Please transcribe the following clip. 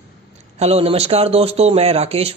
Hello नमस्कार दोस्तों, मैं राकेश।